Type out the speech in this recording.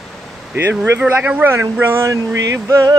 It's river like a running, running river.